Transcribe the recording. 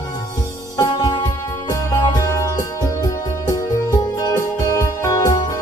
(no speech)